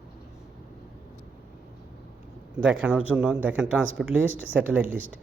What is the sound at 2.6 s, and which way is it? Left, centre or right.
Speech, centre.